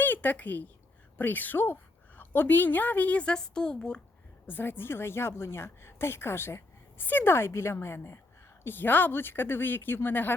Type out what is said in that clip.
Такий. Прийшов, обійняв її за стовбур. Зраділа яблуня та й каже: "Сідай біля мене. Яблучка диви, які в мене.